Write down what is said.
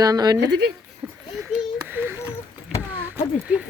Önüne. Hadi bir. Hadi bir.